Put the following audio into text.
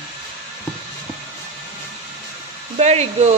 Very good.